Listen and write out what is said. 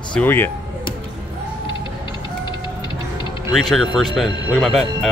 See what we get. Retrigger first spin. Look at my bet. I